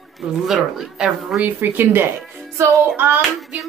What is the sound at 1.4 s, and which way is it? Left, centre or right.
Speech, right.